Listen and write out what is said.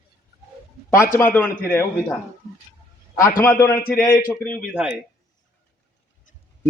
પાંચમા ધોરણથી રહે, ઊભી થાય. આઠમા ધોરણથી રહે એ છોકરી ઊભી થાય.